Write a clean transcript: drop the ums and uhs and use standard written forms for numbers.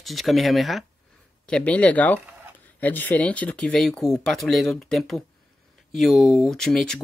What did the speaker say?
De Kamehameha, que é bem legal. É diferente do que veio com o Patrulheiro do Tempo e o Ultimate.